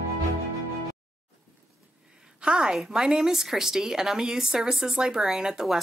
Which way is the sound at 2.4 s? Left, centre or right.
Centre.